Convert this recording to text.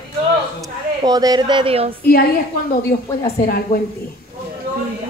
Poder de Dios. Y ahí es cuando Dios puede hacer algo en ti.